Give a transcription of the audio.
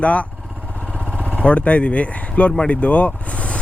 ಹೊರಡ್ತಾ ಇದ್ದೀವಿ. ಎಕ್ಸ್ಪ್ಲೋರ್ ಮಾಡಿದ್ದು.